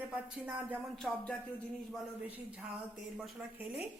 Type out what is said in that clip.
পাচ্ছি না, যেমন চপ জাতীয় জিনিস বলো, বেশি ঝাল তেল মশলা খেলেই।